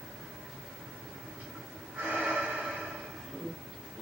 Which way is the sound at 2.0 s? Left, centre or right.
Right.